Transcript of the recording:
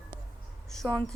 Şu anki.